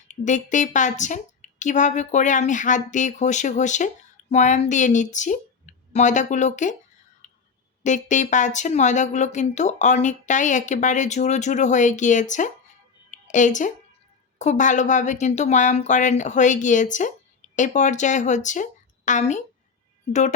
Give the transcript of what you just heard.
দেখতেই পাচ্ছেন কিভাবে করে আমি হাত দিয়ে ঘষে ঘষে ময়াম দিয়ে নিচ্ছি ময়দাগুলোকে। দেখতেই পাচ্ছেন ময়দাগুলো কিন্তু অনেকটাই একেবারে ঝুরো ঝুরো হয়ে গিয়েছে। এই যে খুব ভালোভাবে কিন্তু ময়াম করা হয়ে গিয়েছে। এই পর্যায়ে হচ্ছে আমি ডোটা।